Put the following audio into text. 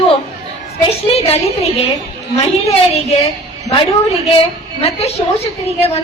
Specially ದಲಿತರಿಗೆ, ಮಹಿಳೆಯರಿಗೆ, ಬಡವರಿಗೆ ಮತ್ತೆ ಶೋಷಿತರಿಗೆ.